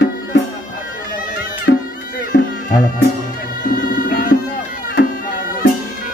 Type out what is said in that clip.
Hello.